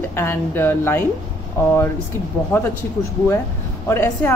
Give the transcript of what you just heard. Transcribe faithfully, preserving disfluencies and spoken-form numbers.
And lime, और इसकी बहुत अच्छी खुशबू है। और ऐसे।